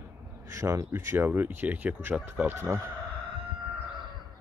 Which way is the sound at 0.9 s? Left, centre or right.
Right.